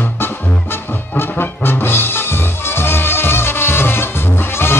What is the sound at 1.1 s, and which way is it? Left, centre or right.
Music, left.